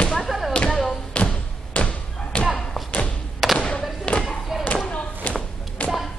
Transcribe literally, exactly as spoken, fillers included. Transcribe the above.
Paso redoblado. Ya. Conversión a la izquierda. Uno. Ya.